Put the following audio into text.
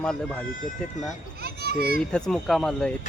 भाविक येतात ना, ते इथंच मुक्कामाला आहेत.